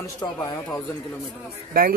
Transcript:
Stop आया हूँ 1000 kilometre.